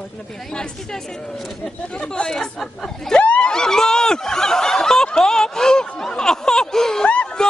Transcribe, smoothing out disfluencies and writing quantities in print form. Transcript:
Nicely does it. Good boys. No!